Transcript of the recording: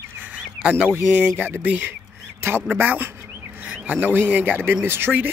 I know he ain't got to be talked about. I know he ain't got to be mistreated.